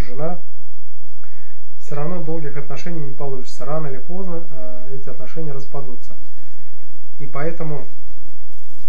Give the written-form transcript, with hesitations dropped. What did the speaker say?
Жена, все равно долгих отношений не получится. Рано или поздно эти отношения распадутся. И поэтому